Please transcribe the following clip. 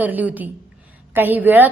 धरली होती. काही वेळात.